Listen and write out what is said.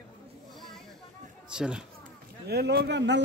चलो। ये लोग।